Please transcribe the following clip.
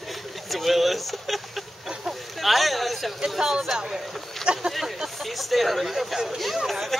It's Willis. It's all about Willis. He stayed on my couch.